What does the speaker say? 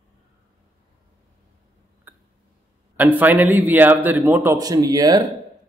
And finally, we have the remote option here.